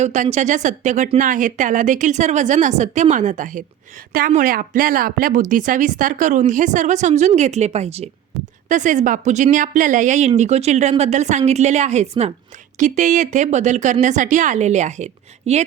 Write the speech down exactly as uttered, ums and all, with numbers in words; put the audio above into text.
देवतांच्या ज्या सत्य घटना आहेत त्याला देखील सर्वजण असत्य मानत आहेत. त्यामुळे आपल्याला आपल्या बुद्धीचा विस्तार करून हे सर्व समजून घेतले पाहिजे. तसेच बापूजींनी आपल्याला या इंडिगो चिल्ड्रनबद्दल सांगितलेले आहेच ना, की ते येथे बदल करण्यासाठी आलेले आहेत. ये.